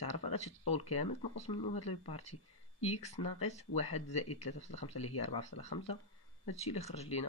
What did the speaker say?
تعرفها غتشد الطول كامل تنقص منه هاد la partie، x ناقص 1 زائد 3.5 اللي هي 4.5. هادشي اللي خرج لينا.